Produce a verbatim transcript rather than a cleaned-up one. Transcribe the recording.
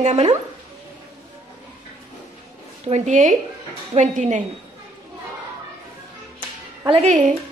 మనం twenty eight, twenty nine. అలాగే.